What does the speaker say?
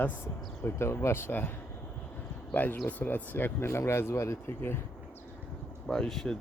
ওইটা আমার বাসা। 22 বছর আছি। এখন এলাম রাজবাড়ি থেকে 22শে।